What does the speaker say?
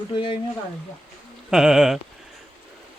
ഇട്ട് കഴിഞ്ഞാൽ താഴേക്കാ.